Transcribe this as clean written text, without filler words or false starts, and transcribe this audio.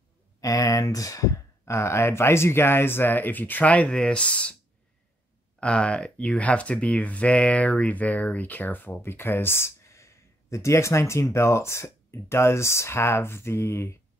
And I advise you guys that if you try this, you have to be very, very careful because the DX19 belt does have the